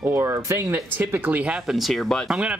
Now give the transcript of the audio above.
or thing that typically happens here, but I'm gonna have